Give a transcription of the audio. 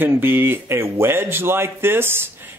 Can be a wedge like this.